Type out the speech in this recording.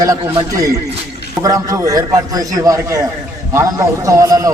మంచి ప్రోగ్రామ్స్ ఏర్పాటు చేసి వారికి ఆనంద ఉత్సవాలలో.